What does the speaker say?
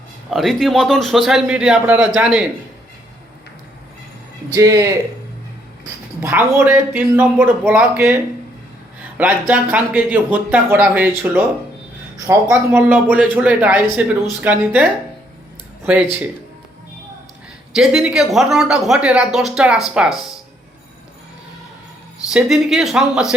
রীতিমতন social media আপনারা জানেন যে ভাঙড়ে 3 নম্বর ব্লকে রাজ্জাক খানকে যে হত্যা করা হয়েছিল, শওকত মোল্লা বলেছিল এটা আইএসএফের উস্কানিতে হয়েছে। যেদিনকে ঘটনাটা ঘটে রাত 10টার আশপাশ, সেদিনকে।